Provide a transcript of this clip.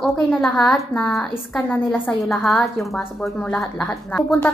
Okay na lahat, na scan na nila sa'yo lahat, yung passport mo, lahat-lahat na. Pupunta